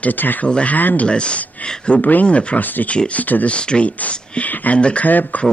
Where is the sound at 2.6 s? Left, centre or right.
Left.